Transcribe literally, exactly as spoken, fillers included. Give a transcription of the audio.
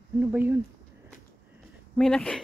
Ano ba yun? May nak-